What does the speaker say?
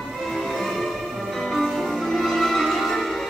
(no speech)